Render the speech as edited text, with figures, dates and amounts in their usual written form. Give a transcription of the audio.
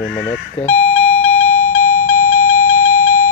Monetkę.